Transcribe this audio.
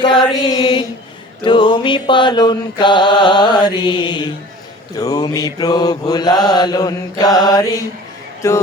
তুমি পালনকারী, তুমি প্রভু লালনকারী।